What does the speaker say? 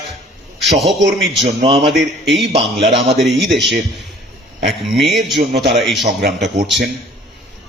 সহকর্মীর জন্য, আমাদের এই বাংলার, আমাদের এই দেশের এক মেয়ের জন্য তারা এই সংগ্রামটা করছেন।